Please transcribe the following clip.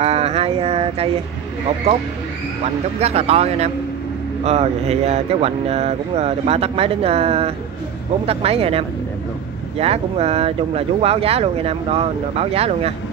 Hai cây một cốt hoành cũng rất là to nha anh em. Thì cái hoành cũng từ 3 tấc mấy đến 4 tấc mấy nha anh em. Giá cũng chung là chú báo giá luôn nha anh em, đo báo giá luôn nha.